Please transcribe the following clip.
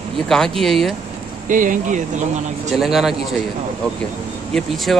ये कहाँ की है ये? ये यहीं की है, तेलंगाना की। तेलंगाना की चाहिए। ओके। ये पीछे।